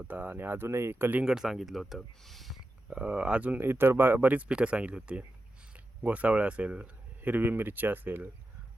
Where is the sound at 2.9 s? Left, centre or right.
Centre.